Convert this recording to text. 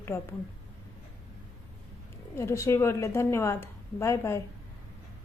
आपण. ऋषी बोलले, धन्यवाद, बाय बाय.